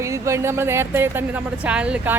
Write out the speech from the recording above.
ഇത് വേണ്ടി നമ്മൾ നേരത്തെ തന്നെ നമ്മുടെ ചാനലിൽ.